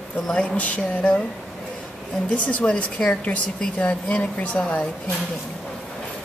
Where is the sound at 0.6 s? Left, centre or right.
Left.